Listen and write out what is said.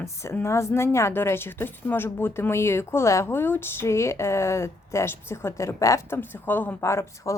На знання, до речі, хтось тут може бути моєю колегою чи теж психотерапевтом, психологом, парапсихологом.